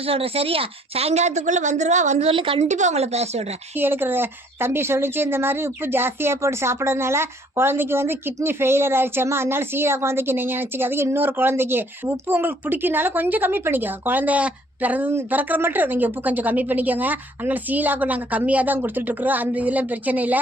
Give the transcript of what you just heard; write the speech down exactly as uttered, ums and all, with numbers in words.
சொல்கிறேன் சரியா? சாயங்காலத்துக்குள்ளே வந்துடுவா. வந்து சொல்லி கண்டிப்பாக உங்களை பேச சொல்கிறேன். எடுக்கிற தம்பி சொல்லிச்சு, இந்த மாதிரி உப்பு ஜாஸ்தியாக போட்டு சாப்பிட்றதுனால குழந்தைக்கு வந்து கிட்னி ஃபெயிலியர் ஆயிடுச்சாமா. அதனால சீரா குழந்தைக்கு நீங்கள் நினச்சிக்காதீங்க, இன்னொரு குழந்தைக்கு உப்பு உங்களுக்கு பிடிக்குனால கொஞ்சம் கம்மி பண்ணிக்கோங்க. குழந்தை பிறந்து பிறக்கிற மட்டும் நீங்கள் உப்பு கொஞ்சம் கம்மி பண்ணிக்கோங்க. அதனால் சீலாவுக்கு நாங்கள் கம்மியாக தான் கொடுத்துட்ருக்குறோம். அந்த இதெல்லாம் பிரச்சனை இல்லை.